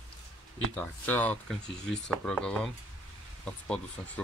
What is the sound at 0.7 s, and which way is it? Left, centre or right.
Speech, centre.